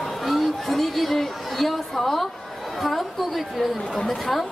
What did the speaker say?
이 분위기를 이어서 다음 곡을 들려드릴 건데 다음.